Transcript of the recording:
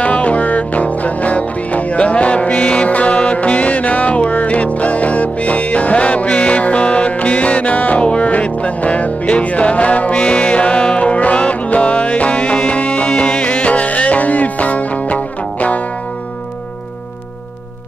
Hour. It's the happy hour. The happy fucking hour. It's the happy hour. Happy fucking hour. It's the happy It's the happy hour of life.